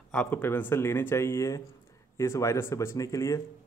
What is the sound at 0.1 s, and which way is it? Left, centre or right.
Speech, centre.